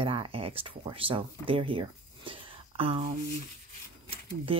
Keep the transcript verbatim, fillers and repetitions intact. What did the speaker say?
I asked for. So they're here. Um, this